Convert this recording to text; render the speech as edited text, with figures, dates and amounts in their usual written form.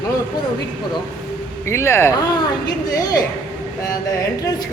நம்ம போகிறோம், வீட்டுக்கு போகிறோம். இல்லை. இங்கேருந்து அந்த என்ட்ரன்ஸ்.